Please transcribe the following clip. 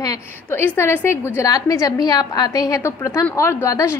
हैं। तो इस तरह से गुजरात में जब भी आप आते हैं तो प्रथम और द्वादश।